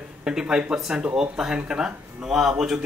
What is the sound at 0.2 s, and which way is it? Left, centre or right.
Speech, centre.